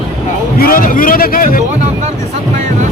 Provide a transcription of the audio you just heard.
विरोधक दोन आमदार दिसत नाही.